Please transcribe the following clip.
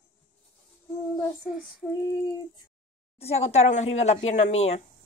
Oh, that's so sweet. Se acostaron arriba de la pierna mía.